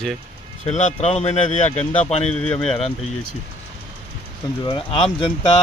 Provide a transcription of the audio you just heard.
છેલ્લા 3 મહિનાથી આ ગંદા પાણીથી અમે હેરાન થઈએ છીએ, સમજો. અને આમ જનતા.